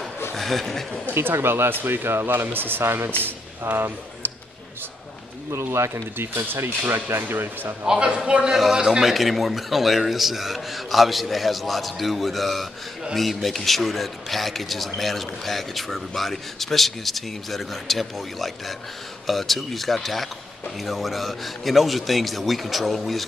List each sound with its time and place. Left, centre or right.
0.4 s speech: centre
1.1 s speech: right
5.5 s speech: right
6.4 s speech: right
7.8 s a man's voice: centre
9.1 s a man's voice: centre